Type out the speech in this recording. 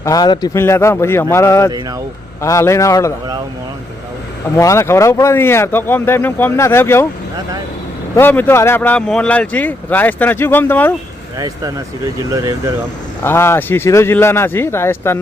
હા, તો ટિફિન લેતા આવો, પછી અમારા લઈને આવું. હા, લઈને આવો હેડો. ખવડાવું મોણો ખવડાવું. મોહાને ખવડાવવું પડે ને યાર, તો કોમ થાય, એમને કોમ ના થાય કેવું? ના થાય. તો મિત્રો, અરે આપણા મોહનલાલ છે, રાજસ્થાન. ચિયું ગામ તમારું? રાજસ્થાનના સિરોહી જિલ્લો, રેવદર ગામ. હા, સિરોહી જિલ્લાના છે, રાજસ્થાન.